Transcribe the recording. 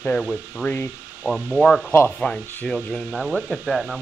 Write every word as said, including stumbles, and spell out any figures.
With three or more qualifying children. And I look at that and I'm